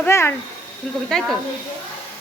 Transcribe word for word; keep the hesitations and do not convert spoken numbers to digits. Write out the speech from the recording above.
হবে আর ফুলকপি, তাই তো?